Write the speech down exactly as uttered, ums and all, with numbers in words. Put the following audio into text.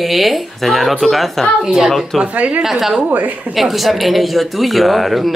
Enséñanos tu casa. Y ya Va a salir en YouTube, eh. Escúchame, en el YouTube. Claro.